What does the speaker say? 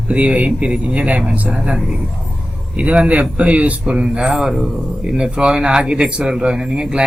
பிரிவையும் பிரிச்சு டைமென்ஷனை தந்திருக்கு. இது வந்து எப்போ யூஸ்ஃபுல்னா, ஒரு இந்த ட்ராயிங் ஆர்கிடெக்சரல் ட்ராயிங்கை நீங்கள்.